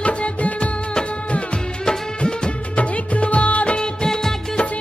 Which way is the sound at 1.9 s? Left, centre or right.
Left.